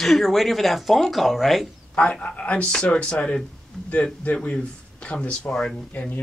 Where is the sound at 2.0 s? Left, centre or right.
Left.